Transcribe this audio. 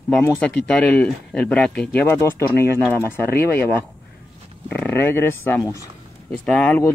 Vamos a quitar el bracket. Lleva dos tornillos nada más, arriba y abajo. Regresamos. Está algo